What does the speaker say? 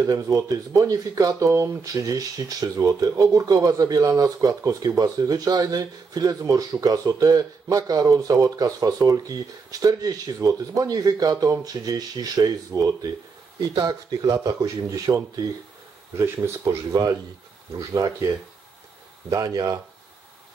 Zł, z bonifikatą 33 zł. Ogórkowa zabielana z wkładką z kiełbasy zwyczajnej, filet z morszczuka sauté, makaron, sałatka z fasolki 40 zł, z bonifikatą 36 zł. I tak w tych latach 80. żeśmy spożywali różnakie dania.